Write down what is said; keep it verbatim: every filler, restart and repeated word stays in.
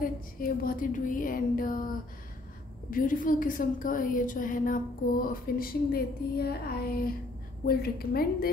अच्छी है, बहुत ही dewy and beautiful किस्म का ये जो है ना आपको फिनिशिंग देती है। I will recommend.